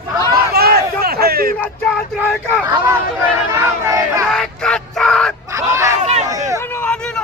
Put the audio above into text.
जब तक सूरज चांद रहेगा, एक साथ.